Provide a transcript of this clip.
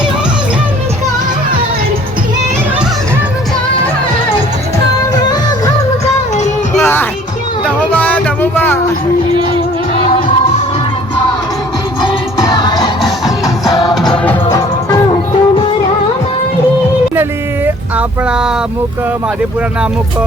વાહ, ધમોબા ધમોબા. ફાઇનલી આપણા અમુક મહાદેવપુરાના અમુક.